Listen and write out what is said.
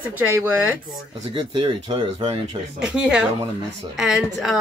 Of JWords. It's a good theory too. It was very interesting. Yeah. Don't want to miss it. And